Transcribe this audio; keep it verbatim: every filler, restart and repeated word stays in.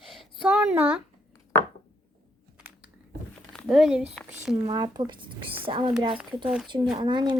Sonra böyle bir squish'im var. Pop it squish'si ama biraz kötü oldu çünkü anneannem.